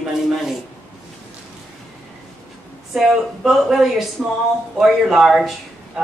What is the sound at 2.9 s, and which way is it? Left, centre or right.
A man's voice, centre.